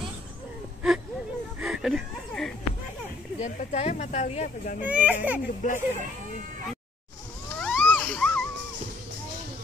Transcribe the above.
Aduh. Jangan percaya mata Lia, pegangin-pegangin geblak.